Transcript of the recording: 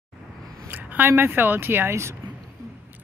Hi, my fellow TIs.